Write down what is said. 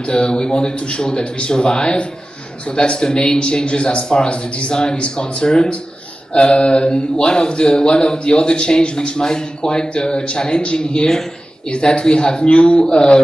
We wanted to show that we survive. So that's the main changes as far as the design is concerned. One of the other change which might be quite challenging here is that we have new